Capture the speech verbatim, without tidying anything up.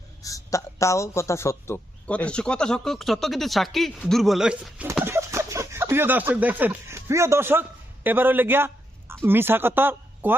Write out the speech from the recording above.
তা- তাও কথা সত্য। কথা কথা সত্য সত্য কিন্তু সাক্ষী দুর্বল হয়েছে। প্রিয় দর্শক দেখছেন, প্রিয় দর্শক, এবার হইলে গিয়া মিছা কথা।